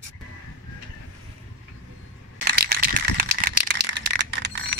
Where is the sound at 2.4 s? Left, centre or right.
Right.